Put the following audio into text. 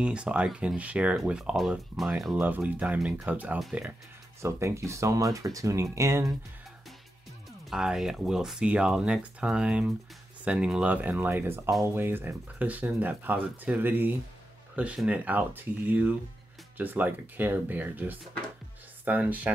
So I can share it with all of my lovely Diamond Cubs out there. So thank you so much for tuning in. I will see y'all next time. Sending love and light as always, and pushing that positivity, pushing it out to you, just like a Care Bear, just sunshine.